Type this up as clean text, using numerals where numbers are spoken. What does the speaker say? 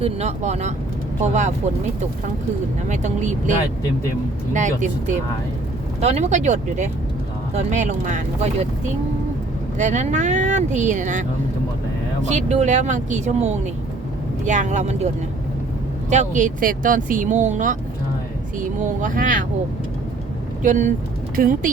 ขึ้นเนาะบอเนาะเพราะว่าฝนไม่ตกทั้งคืนนะไม่ต้องรีบเร่ง ได้เต็มเต็มๆถึง ได้ หยดเต็ม สุดท้าย ตอนนี้มันก็หยดอยู่เด้ ตอนแม่ลงมามันก็หยดติ้งแต่นานๆทีนะนะ แล้วมันจะหมดแล้ว คิดดูแล้วมันกี่ชั่วโมงนี่ยางเรามันหยดนะเจ้ากรีดเสร็จตอน4 โมงเนาะ ใช่ 4 โมงก็5 6จนถึงตี